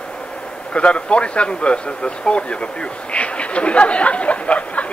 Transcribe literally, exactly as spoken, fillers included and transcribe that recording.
Because out of forty-seven verses, there's forty of abuse.